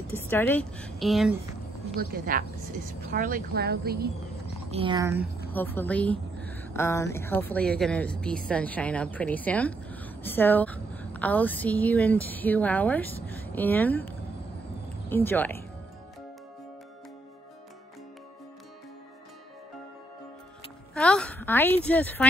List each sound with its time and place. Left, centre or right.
0.1 s a woman's voice: centre
2.0 s a woman's voice: right
4.6 s speech: centre
5.5 s a woman's voice: centre
20.9 s a sound: centre